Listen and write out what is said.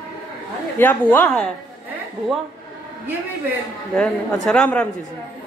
या बुआ है? बुआ? ये मेरी बहन। बहन। अच्छा, राम राम जी।